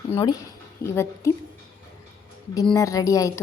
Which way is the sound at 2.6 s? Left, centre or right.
Centre.